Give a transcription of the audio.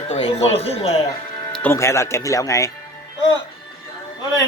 ตัวเอง คนละครึ่งเลยอ่ะ ก็มึงแพ้ตาเกมที่แล้วไง เออ ก็ได้